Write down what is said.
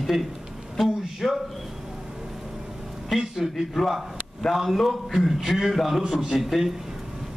Tout jeu qui se déploie dans nos cultures, dans nos sociétés.